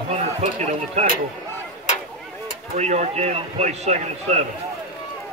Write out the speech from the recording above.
Hunter Puckett on the tackle. 3-yard gain on the play, 2nd and 7.